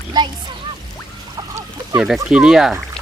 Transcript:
เชื้อแบคทีเรีย